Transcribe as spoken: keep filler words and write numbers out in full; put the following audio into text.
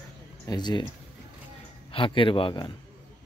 এই যে হাকের বাগান।